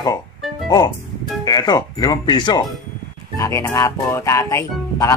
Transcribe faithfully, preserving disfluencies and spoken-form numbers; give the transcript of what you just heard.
Oh, oh, eto, limang piso. Akin na nga po, tatay. Baka